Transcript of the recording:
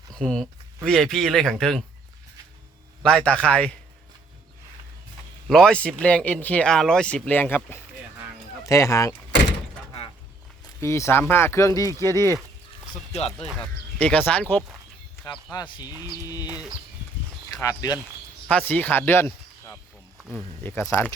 หุ่ม VIP เลยขังทึง ลายตาคาย110แรง NKR 110แรงครับ แค่ห่างครับ แท่หาง ปี35เครื่องดีเกียร์ดี สุดยอดเลยครับ เอกสารครบ ครับภาษีขาดเดือน ภาษีขาดเดือน ครับผม เอกสาร